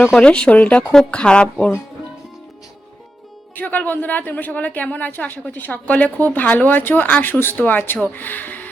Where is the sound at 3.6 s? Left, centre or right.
Left.